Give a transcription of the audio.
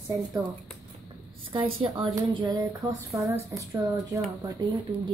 Centaur, Skyseer Argent Dragon costs Runners Astrologia by paying 2.